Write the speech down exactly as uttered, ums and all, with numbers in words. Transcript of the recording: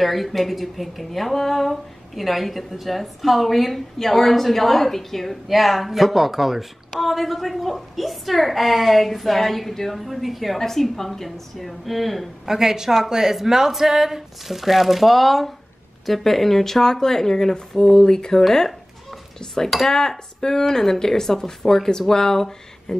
You could maybe do pink and yellow. You know, you get the gist. Halloween, yellow, yellow orange and black. Would be cute. Yeah. Yellow. Football colors. Oh, they look like little Easter eggs. Yeah, you could do them. It would be cute. I've seen pumpkins too. Mm. Okay, chocolate is melted. So grab a ball, dip it in your chocolate, and you're gonna fully coat it. Just like that, spoon, and then get yourself a fork as well and